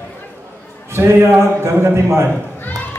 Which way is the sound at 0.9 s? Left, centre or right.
Right.